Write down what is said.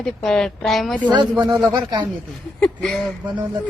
Try मध्ये सहज बनवलं बरं का आम्ही ते बनवलं.